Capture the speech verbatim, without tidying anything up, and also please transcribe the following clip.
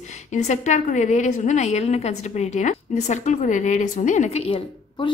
இந்த செக்டாருக்குரிய ரேடியஸ் வந்து நான் எல்னு கன்சிடர் பண்ணிட்டேன்னா இந்த சர்க்கிள்க்குரிய ரேடியஸ் வந்து எனக்கு எல்.